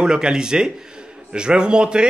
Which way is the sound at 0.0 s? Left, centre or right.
Centre.